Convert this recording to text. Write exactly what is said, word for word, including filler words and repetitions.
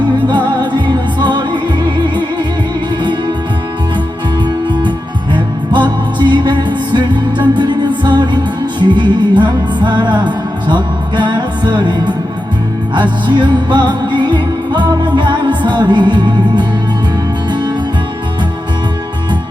무너지는 소리, 대포집에 술잔 들이는 소리, 취한 사람 젓가락 소리, 아쉬운 밤 깊어만 가는 소리.